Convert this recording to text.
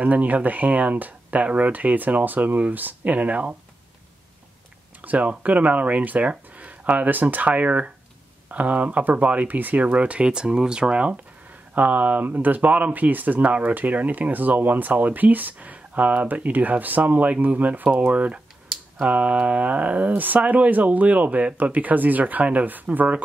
And then you have the hand that rotates and also moves in and out. So good amount of range there. This entire upper body piece here rotates and moves around. This bottom piece does not rotate or anything. This is all one solid piece, but you do have some leg movement forward, sideways a little bit, but because these are kind of vertical,